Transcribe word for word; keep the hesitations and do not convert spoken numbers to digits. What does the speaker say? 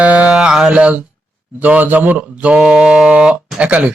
আলা দ জবর দ, একালিফ।